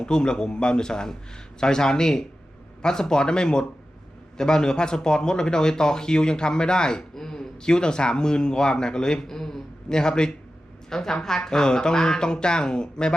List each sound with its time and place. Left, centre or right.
0.0 s speech: centre